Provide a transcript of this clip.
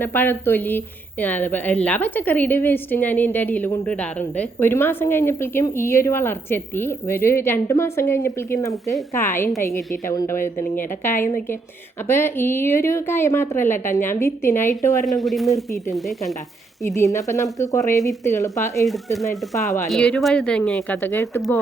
പഴത്തൊലി, എല്ലാ പച്ചക്കറിയുടെ വേസ്റ്റ് ഞാൻ ഇതിന്റെ അടിയിൽ കൊണ്ടിടാറുണ്ട്. ഒരു മാസം കഴിഞ്ഞപ്പോഴേക്കും ഈ ഒരു വളർച്ച എത്തി. ഒരു 2 മാസം കഴിഞ്ഞപ്പോഴേക്കും നമുക്ക് കായ ഉണ്ടായി കിട്ടിയിട്ടാ ഉണ്ട വഴുതനങ്ങയുടെ കായ നോക്കിയാൽ. അപ്പോൾ ഈ ഒരു കായ മാത്രമല്ല കേട്ടോ, ഞാൻ വിത്തിനായിട്ട് ഒരെണ്ണം കൂടി നിർത്തിയിട്ടുണ്ട് കണ്ട. ഇതിൽ നിന്ന് അപ്പം നമുക്ക് കുറേ വിത്തുകൾ എടുത്തുന്നായിട്ട് പാവാലോ. ഈ ഒരു വഴുതനങ്ങ കഥ കേട്ട്.